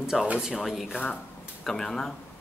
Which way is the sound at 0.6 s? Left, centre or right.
Centre.